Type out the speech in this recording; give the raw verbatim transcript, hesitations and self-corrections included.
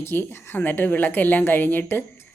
എന്നിട്ട് വിളക്കെല്ലാം കഴിഞ്ഞിട്ട്.